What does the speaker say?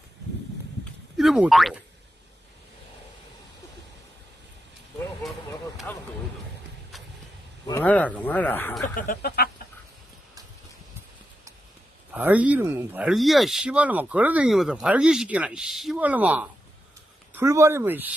이래 보고 있더라고. 그만해라, 그만해라. 발기는 뭐 발기야, 씨발놈아. 걸어다니면서 발기시키나, 씨발놈아. 풀발이면.